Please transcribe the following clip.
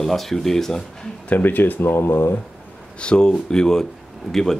The last few days, temperature is normal, so we will give a.